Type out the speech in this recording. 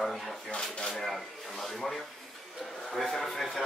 La legislación aplicable al matrimonio. Voy a hacer referencia a